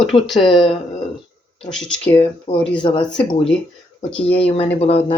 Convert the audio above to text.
Отут трошечки порізала цибулі. Отієї в мене була одна.